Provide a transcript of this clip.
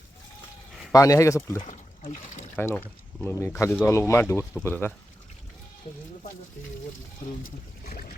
पाणी आहे का संपलं? काय नव्हतं. मग मी खाली जाऊन मांडी बसतो परत हा.